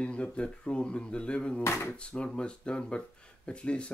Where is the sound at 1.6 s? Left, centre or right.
Left.